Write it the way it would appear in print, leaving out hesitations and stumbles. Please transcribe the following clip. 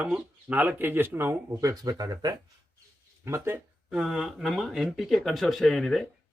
4 ಕೆಜಿಯಷ್ಟು ನಾವು ಉಪಯೋಗಿಸ್ಬೇಕಾಗತ್ತೆ. ಮತ್ತು ನಮ್ಮ NPK ಕನ್ಸೋರ್ಷಿಯ ಏನಿದೆ.